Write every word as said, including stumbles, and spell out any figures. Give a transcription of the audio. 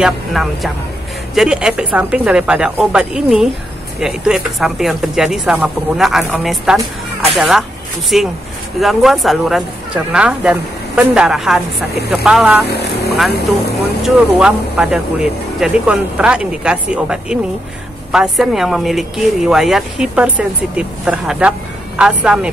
Enam jam. Jadi efek samping daripada obat ini, yaitu efek samping yang terjadi selama penggunaan Omestan adalah pusing, gangguan saluran cerna dan pendarahan, sakit kepala, mengantuk, muncul ruam pada kulit. Jadi kontraindikasi obat ini, pasien yang memiliki riwayat hipersensitif terhadap asam.